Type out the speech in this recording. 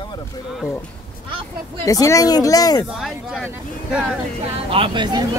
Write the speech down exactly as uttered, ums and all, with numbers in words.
Oh. Decirle en inglés. Ah, pues sí.